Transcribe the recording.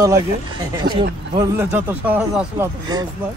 লাগে। আসলে বললে যত সহজ আসলে অত সহজ নয়।